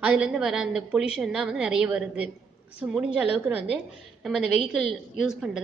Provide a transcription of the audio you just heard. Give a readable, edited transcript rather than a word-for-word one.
அதுலேருந்து வர அந்த பொல்யூஷன் தான் வந்து நிறைய வருது. ஸோ முடிஞ்ச அளவுக்கு வந்து நம்ம அந்த வெஹிக்கிள் யூஸ் பண்ணுறத.